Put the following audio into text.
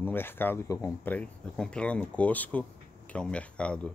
No mercado que eu comprei lá no Costco, que é um mercado.